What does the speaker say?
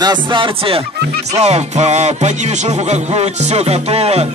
На старте. Слава, поднимешь руку, как будет все готово.